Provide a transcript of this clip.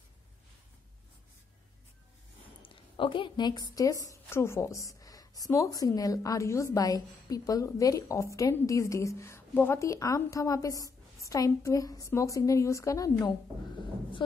Okay, next is true false. Smoke signal are used by people very often these days. बहुत ही आम था वहाँ पे इस टाइम पे smoke signal use करना, no. So